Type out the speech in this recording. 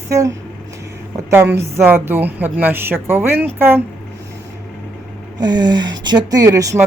Отам ззаду одна щоковинка. Чотири шматочки.